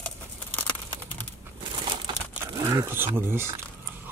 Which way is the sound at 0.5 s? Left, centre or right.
Left.